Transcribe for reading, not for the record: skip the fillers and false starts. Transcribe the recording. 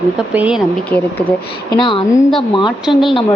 மிகப்பெரிய நம்பிக்கை இருக்குது. ஏன்னா அந்த மாற்றங்கள் நம்மளோட.